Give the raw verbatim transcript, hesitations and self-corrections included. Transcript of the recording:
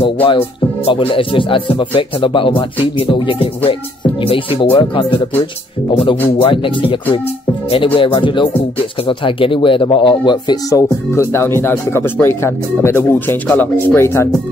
Go wild. Bubble letters just add some effect, and I battle my team, you know you get wrecked. You may see my work under the bridge, I want a wall right next to your crib. Anywhere around your local bits, cause I tag anywhere that my artwork fits. So put down your knives, pick up a spray can, I make the wall change colour, spray tan.